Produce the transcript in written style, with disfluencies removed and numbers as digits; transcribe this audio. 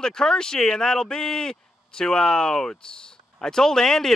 To Kershey, and that'll be 2 outs. I told Andy